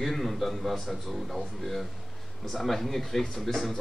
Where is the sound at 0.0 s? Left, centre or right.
Centre.